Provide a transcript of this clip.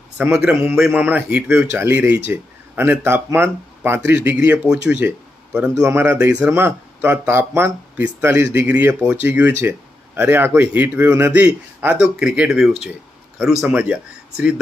સમગ્ર મુંબઈમાં હમણાં હીટવેવ ચાલી રહી છે અને તાપમાન 35 ડિગ્રીએ પહોંચ્યું છે, પરંતુ અમારા દહીસરમાં તો આ તાપમાન 45 ડિગ્રીએ પહોંચી ગયું છે. અરે, આ કોઈ હીટવેવ નથી, આ તો ક્રિકેટ વેવ છે. ખરું સમજ્યા. શ્રી.